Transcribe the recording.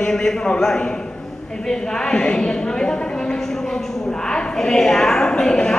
Y eso no habláis. Es verdad, y alguna vez hasta comemos churro con chocolate. Es verdad. De.